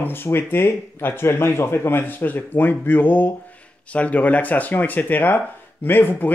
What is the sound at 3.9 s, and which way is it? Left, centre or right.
Speech, left.